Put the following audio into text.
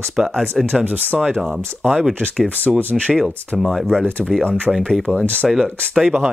But as in terms of sidearms, I would just give swords and shields to my relatively untrained people and just say, look, stay behind.